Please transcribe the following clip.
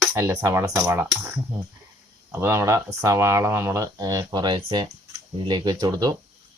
അല്ല സവാള. അപ്പോൾ നമ്മുടെ സവാള നമ്മൾ കുറേശ്ശെ ഇതിലേക്ക് വെച്ച് കൊടുത്തു.